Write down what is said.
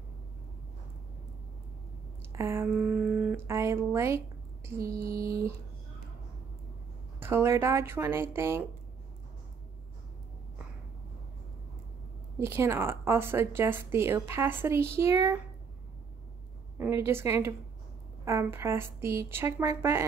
I like the color dodge one, I think. You can also adjust the opacity here. And you're just going to press the check mark button.